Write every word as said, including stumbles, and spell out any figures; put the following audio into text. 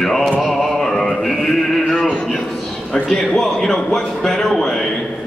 Are a hero. Yes. Again, well, you know, what better way?